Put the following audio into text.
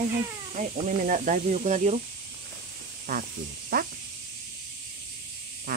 はいはい。はい、お目目な、だいぶ良くなりよろ。パクパク。パ